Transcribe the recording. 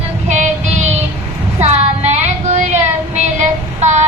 سکھے دی سامے گر مل۔